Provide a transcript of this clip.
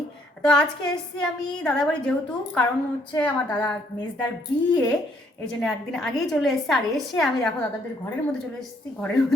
তো আজকে এসেছি আমি দাদাবাড়ি, যেহেতু কারণ হচ্ছে আমার দাদা মেজদার বিয়ে, এই জন্য একদিন আগেই চলে এসেছে। আর এসে আমি দেখো দাদাদের ঘরের মধ্যে চলে এসেছি, ঘরের।